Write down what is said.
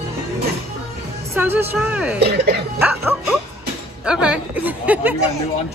So just try it. Oh. Okay.